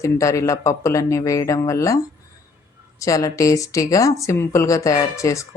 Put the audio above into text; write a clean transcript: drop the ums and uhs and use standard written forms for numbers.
తింటారు. ఇలా పప్పులన్నీ వేయడం వల్ల చాలా టేస్టీగా సింపుల్గా తయారు చేసుకో.